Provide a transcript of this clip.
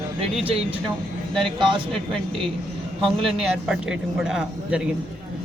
Ready చేయించడం, దానికి కావాల్సినటువంటి హంగులన్నీ ఏర్పాటు చేయడం కూడా జరిగింది.